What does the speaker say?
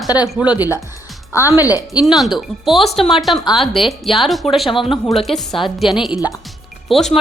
ಥರ ಹೂಳೋದಿಲ್ಲ. ಆಮೇಲೆ ಇನ್ನೊಂದು, ಪೋಸ್ಟ್ ಮಾರ್ಟಮ್ ಆಗದೆ ಯಾರೂ ಕೂಡ ಶವವನ್ನು ಹೂಳೋಕ್ಕೆ ಸಾಧ್ಯನೇ ಇಲ್ಲ. ಪೋಸ್ಟ್.